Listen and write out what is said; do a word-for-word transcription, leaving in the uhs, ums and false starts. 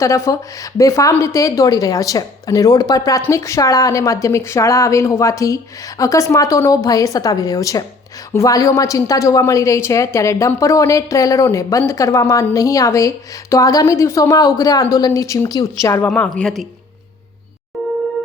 તરફ બેફામ રીતે દોડી રહ્યા છે અને રોડ પર પ્રાથમિક શાળા અને માધ્યમિક શાળા આવેલ હોવાથી અકસ્માતોનો ભય સતાવી રહ્યો છે. વાલીઓમાં ચિંતા જોવા મળી રહી છે, ત્યારે ડમ્પરો અને ટ્રેલરોને બંધ કરવામાં નહીં આવે તો આગામી દિવસોમાં ઉગ્ર આંદોલનની ચીમકી ઉચ્ચારવામાં આવી હતી.